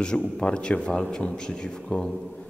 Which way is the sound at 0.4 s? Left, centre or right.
Left.